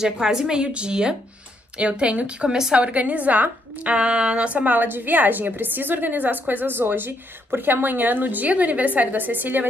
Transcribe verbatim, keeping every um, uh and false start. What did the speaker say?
Já é quase meio-dia. Eu tenho que começar a organizar a nossa mala de viagem. Eu preciso organizar as coisas hoje, porque amanhã, no dia do aniversário da Cecília, vai